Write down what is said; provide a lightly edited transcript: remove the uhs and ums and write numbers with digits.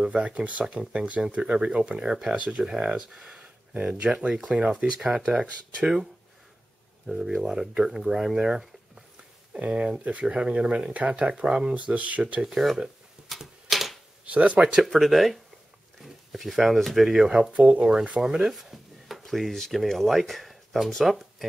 Vacuum sucking things in through every open air passage it has. And gently clean off these contacts too. There'll be a lot of dirt and grime there. And if you're having intermittent contact problems, this should take care of it. So that's my tip for today. If you found this video helpful or informative, please give me a like, thumbs up,